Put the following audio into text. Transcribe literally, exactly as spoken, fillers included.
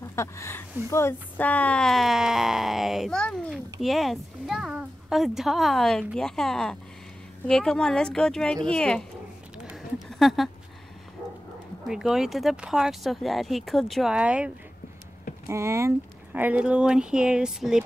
Both sides. Mommy. Yes. Dog. A dog, yeah. Okay, come on, let's go drive here. We're going to the park so that he could drive. And our little one here is sleeping.